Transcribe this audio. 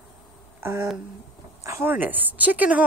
Harness, chicken